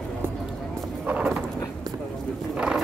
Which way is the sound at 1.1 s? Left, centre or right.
Centre.